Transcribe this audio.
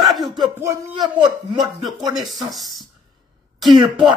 Sètadi ke premye mòd de konesans ki enpòtan.